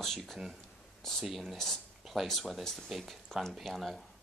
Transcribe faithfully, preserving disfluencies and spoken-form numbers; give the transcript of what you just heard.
You can see in this place where there's the big grand piano.